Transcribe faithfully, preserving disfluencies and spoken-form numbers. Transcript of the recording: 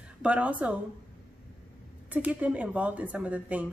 But also to get them involved in some of the things.